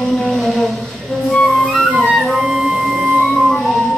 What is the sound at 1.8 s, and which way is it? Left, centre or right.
Music, centre.